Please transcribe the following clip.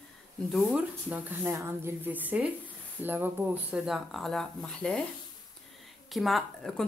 ندور. Donc هنا عندي ال WC، lavabo سادا على محلاه. كيما كنت.